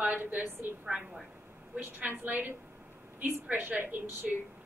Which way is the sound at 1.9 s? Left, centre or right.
Right.